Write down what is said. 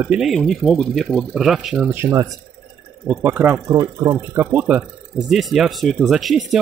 Opel, у них могут где-то вот ржавчина начинать вот по кромке капота. Здесь я все это зачистил.